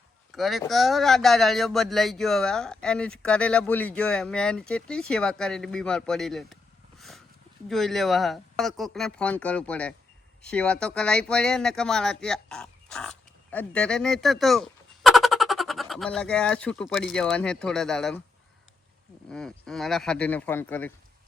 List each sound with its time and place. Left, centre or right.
0.3 s speech: centre
7.7 s speech: centre
19.3 s speech: centre